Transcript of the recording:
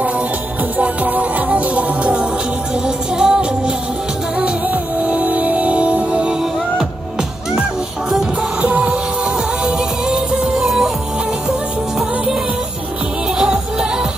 혼자가 아니라고 기적처럼 난 말해. 부탁해 너에게 해줄래. 알고 싶어 그래 숨기려 하지마.